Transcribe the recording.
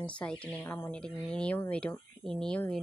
ആയിട്ട് നിങ്ങളെ മുന്നിൽ ഇനിയും വരും, ഇനിയും.